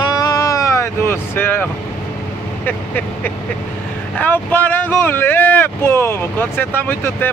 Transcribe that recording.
Ai do céu. É o parangolê, povo. Quando você tá muito tempo